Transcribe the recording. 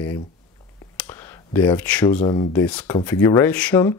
They have chosen this configuration.